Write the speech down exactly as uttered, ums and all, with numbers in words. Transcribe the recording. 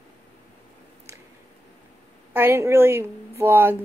I didn't really vlog.